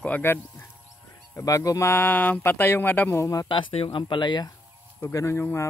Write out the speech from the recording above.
Ko agad. Bago mapatay yung madamo, mataas na yung ampalaya. So ganun yung mga